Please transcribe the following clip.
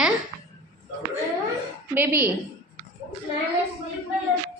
Baby.